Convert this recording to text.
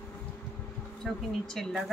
जो कि नीचे लगा।